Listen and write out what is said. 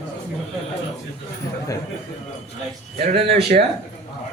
ಎರಡನೇ ವಿಷಯ.